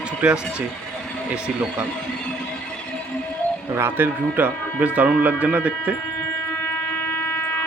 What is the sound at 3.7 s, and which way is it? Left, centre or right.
Speech, right.